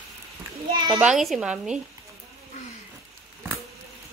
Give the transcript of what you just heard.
Yeah. Tabangi si Mami.